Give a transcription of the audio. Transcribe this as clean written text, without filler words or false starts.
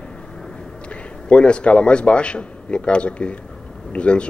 Põe na escala mais baixa, no caso aqui 200.